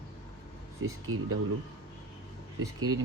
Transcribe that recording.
Suis kiri dahulu. Suis kiri ni.